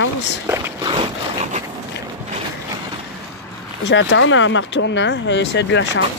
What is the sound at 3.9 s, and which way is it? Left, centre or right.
Speech, left.